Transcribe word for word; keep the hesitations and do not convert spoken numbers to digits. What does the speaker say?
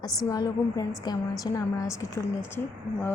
আসসালামু আলাইকুম ফ্রেন্ডস, কেমন আছেন? আমরা আজকে চলে যাচ্ছি। বাবা।